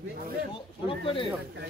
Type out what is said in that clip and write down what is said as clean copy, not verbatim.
সৌরভ করে।